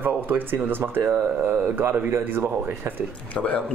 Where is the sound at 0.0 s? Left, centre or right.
Right.